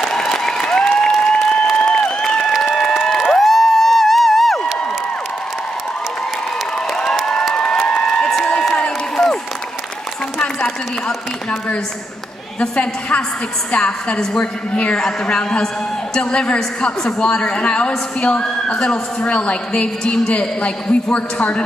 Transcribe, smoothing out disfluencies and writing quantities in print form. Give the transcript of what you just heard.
It's really funny because sometimes after the upbeat numbers, the fantastic staff that is working here at the Roundhouse delivers cups of water, and I always feel a little thrill, like they've deemed it like we've worked hard.